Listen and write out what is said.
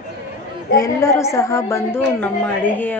ಎಲ್ಲರೂ ಸಹ ಬಂದು ನಮ್ಮ ಅಡುಗೆಯ.